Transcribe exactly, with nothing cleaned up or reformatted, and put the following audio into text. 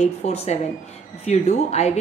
Eight four seven. If you do, I will.